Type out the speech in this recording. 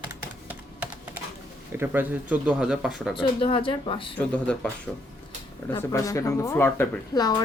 এটা প্রাইস হচ্ছে 14,500 টাকা। 14,500। 14,500। এটা হচ্ছে 22 ক্যারেটের মধ্যে ফ্লাওয়ার টাইপের। ফ্লাওয়ার।